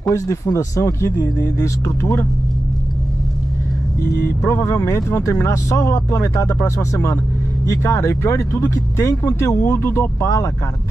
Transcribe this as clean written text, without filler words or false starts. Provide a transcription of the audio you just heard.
Coisa de fundação aqui, de estrutura. E provavelmente vão terminar só lá pela metade da próxima semana. E, cara, e pior de tudo que tem conteúdo do Opala, cara.